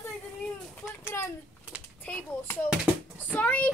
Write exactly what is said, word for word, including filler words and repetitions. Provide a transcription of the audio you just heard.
I didn't even flip it on the table, so sorry.